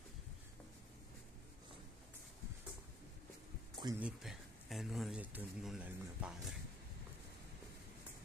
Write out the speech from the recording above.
Quindi non ho detto nulla al mio padre.